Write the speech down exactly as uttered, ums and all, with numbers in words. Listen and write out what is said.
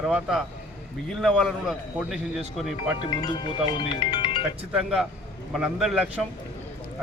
తర్వాత మిగిలిన వాళ్ళను కూడా కోఆర్డినేషన్ చేసుకొని పార్టీ ముందుకు పోతూ ఉంది. ఖచ్చితంగా మనందరి లక్ష్యం.